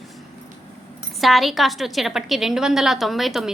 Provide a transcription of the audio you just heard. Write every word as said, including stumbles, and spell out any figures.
Sari cost వచ్చేటప్పటికి రెండు వందల తొంభై తొమ్మిది.